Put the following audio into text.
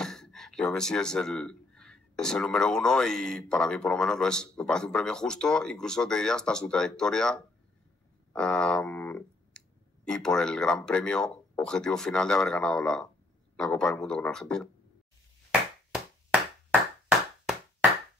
Leo Messi es el número uno y para mí por lo menos lo es. Me parece un premio justo, incluso te diría hasta su trayectoria y por el gran premio objetivo final de haber ganado la Copa del Mundo con Argentina.